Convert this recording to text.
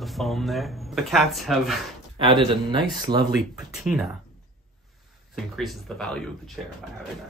The foam there. The cats have added a nice, lovely patina. It increases the value of the chair by having that.